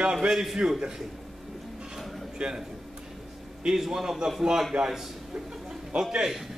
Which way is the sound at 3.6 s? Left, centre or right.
Centre.